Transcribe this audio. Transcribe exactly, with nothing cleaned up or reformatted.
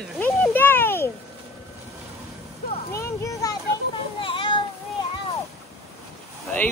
Me and Dave. Me and Drew got Dave from the L V L. The